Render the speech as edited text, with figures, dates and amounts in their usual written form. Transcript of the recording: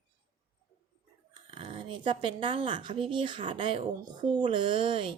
อันนี้จะเป็นด้านหลังค่ะพี่ๆค่ะได้องค์คู่เลย